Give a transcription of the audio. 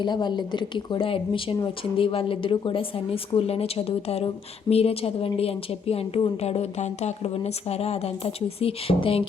ఇలా వాళ్ళిద్దరికీ కూడా అడ్మిషన్ వచ్చింది. వాళ్ళిద్దరూ కూడా సన్నీ స్కూల్లోనే చదువుతారు. మీరే చదవండి అని చెప్పి అంటూ ఉంటాడు. దాంతో అక్కడ ఉన్న స్వర అదంతా చూసి thank.